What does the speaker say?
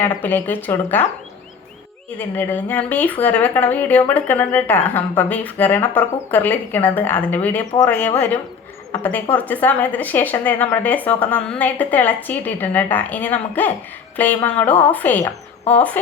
അടപ്പിലേക്ക് വെച്ച് കൊടുക്കാം. ഇതിന്റെ ഇടയിൽ ഞാൻ ബീഫ് കറി വെക്കണ വീഡിയോ എടുക്കണുണ്ട് കേട്ടോ. അപ്പം ബീഫ് കറിയാണ് അപ്പുറം കുക്കറിലിരിക്കണത്, അതിന്റെ വീഡിയോ പുറകെ വരും. അപ്പോഴത്തേ കുറച്ച് സമയത്തിന് ശേഷം നമ്മുടെ രസമൊക്കെ നന്നായിട്ട് തിളച്ചിട്ടിട്ടുണ്ട് കേട്ടോ. ഇനി നമുക്ക് ഫ്ലെയിം അങ്ങോട്ട് ഓഫ് ചെയ്യാം. ഓഫ്